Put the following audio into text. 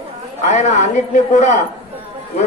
ఆయన అన్నింటినీ కూడా.